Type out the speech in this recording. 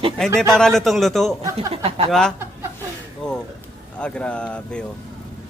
Ay, hindi, para lutong-luto. Di ba? Oh. Ah, grabe oh.